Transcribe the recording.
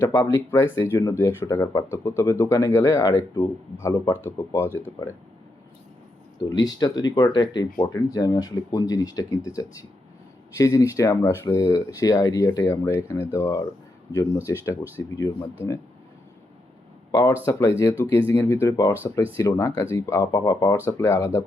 এটা public price, এই জন্য 200-100 টাকার পার্থক্য। তবে দোকানে গেলে আর একটু ভালো পার্থক্য পাওয়া যেতে পারে। তো লিস্টটা তৈরি করাটা একটা ইম্পর্টেন্ট যে আমি আসলে কোন জিনিসটা কিনতে চাচ্ছি, সেই জিনিসটাই আমরা আসলে সেই আইডিয়াটাই আমরা এখানে দেওয়ার জন্য চেষ্টা করছি ভিডিওর মাধ্যমে। পাওয়ার সাপ্লাই, যেহেতু কেজিংয়ের ভিতরে পাওয়ার সাপ্লাই ছিল না, কাজেই পাওয়ার সাপ্লাই আলাদা।